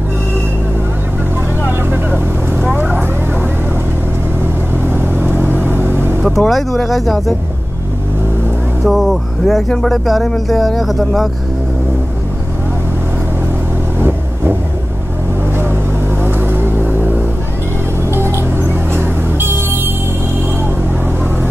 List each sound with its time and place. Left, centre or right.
1.9 s vehicle: right
4.8 s vehicle: right
6.2 s speech: centre
8.8 s speech: centre
13.9 s vehicle: right
15.5 s vehicle: right
18.1 s music: right